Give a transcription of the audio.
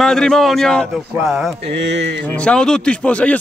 Matrimonio. Qua, eh? Siamo tutti sposati. Io